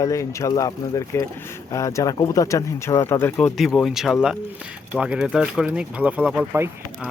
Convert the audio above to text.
ইনশাল্লাহ আপনাদেরকে যারা কবুতর চান ইনশাল্লাহ তাদেরকেও দিব ইনশাল্লাহ। তো আগে রেজাল্ট করে নিক, ভালো ফলাফল পাই।